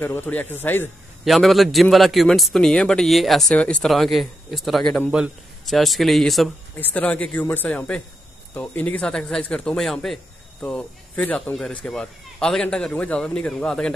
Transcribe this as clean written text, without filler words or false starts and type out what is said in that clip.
करूँगा थोड़ी एक्सरसाइज। यहाँ पे मतलब जिम वाला इक्विपमेंट्स तो नहीं है, बट ये ऐसे इस तरह के डंबल चेस्ट के लिए ये सब इस तरह के इक्विपमेंट्स है यहाँ पे, तो इन्हीं के साथ एक्सरसाइज करता हूँ मैं यहाँ पे। तो फिर जाता हूँ घर, इसके बाद आधा घंटा करूँगा, ज़्यादा भी नहीं करूँगा, आधा घंटा।